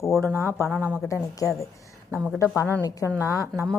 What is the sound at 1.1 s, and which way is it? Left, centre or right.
Speech, left.